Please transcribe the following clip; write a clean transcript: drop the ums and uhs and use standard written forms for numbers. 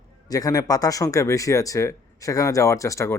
যেখানে পাতার সংখ্যা বেশি আছে সেখানে যাওয়ার চেষ্টা করছি।